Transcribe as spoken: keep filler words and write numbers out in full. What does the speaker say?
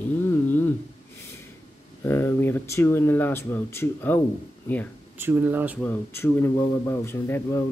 Uh, we have a two in the last row. Two, oh, yeah. Two in the last row. Two in the row above. So in that row.